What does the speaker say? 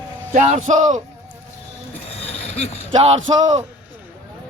400, 400.